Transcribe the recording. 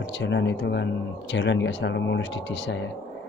Perjalanan itu kan jalan nggak selalu mulus di desa ya.